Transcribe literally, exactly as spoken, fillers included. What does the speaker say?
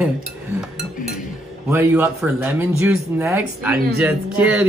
What are you up for, lemon juice next? I'm just kidding.